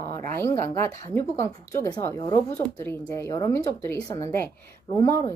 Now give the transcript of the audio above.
라인강과 다뉴브강 북쪽에서 여러 부족들이 이제 여러 민족들이 있었는데 로마로